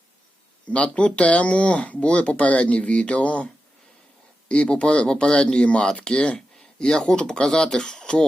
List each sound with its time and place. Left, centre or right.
0.7 s speech: left